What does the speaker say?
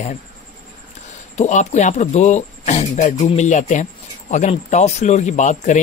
हैं। तो आपको यहाँ पर 2 बेडरूम मिल जाते हैं। अगर हम टॉप फ्लोर की बात करें।